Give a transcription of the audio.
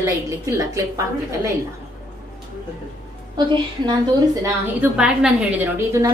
ಇಡ್ಲಿಕ್ಕಿಲ್ಲ, clip ಹಾಕ್ಲಿಕ್ಕೆಲ್ಲ ಇಲ್ಲ. Okay, ನಾನು ತೋರಿಸ್ತೇನೆ. ಇದು ಬ್ಯಾಗ್ ನಾನು ಹೇಳಿದೆ ನೋಡಿ, ಇದು.